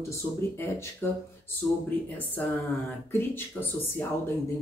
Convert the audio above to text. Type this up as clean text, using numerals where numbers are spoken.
Sobre ética, sobre essa crítica social da identidade.